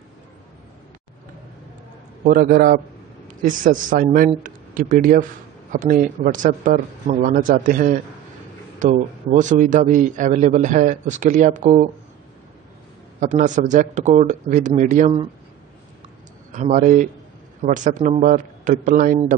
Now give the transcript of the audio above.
और अगर आप इस असाइनमेंट की PDF अपने व्हाट्सएप पर मंगवाना चाहते हैं तो वो सुविधा भी अवेलेबल है। उसके लिए आपको अपना subject code with medium हमारे व्हाट्सएप नंबर 999।